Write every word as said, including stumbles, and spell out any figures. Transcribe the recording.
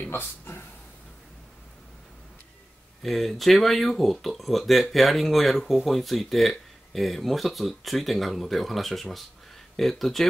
います。えー、ジェイワイユー法とでペアリングをやる方法について、えー、もう一つ注意点があるのでお話をします。えー、っと